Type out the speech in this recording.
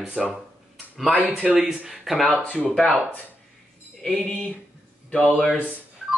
So my utilities come out to about $80.